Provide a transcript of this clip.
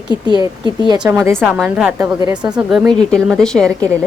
किती आहेत, किती याच्यामध्ये सामान राहतं वगैरे, असं सगळं मी डिटेलमध्ये शेअर केलेलं आहे.